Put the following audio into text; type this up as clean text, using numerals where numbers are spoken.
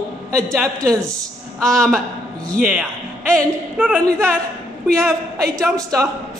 Adapters. Yeah. And not only that, we have a dumpster.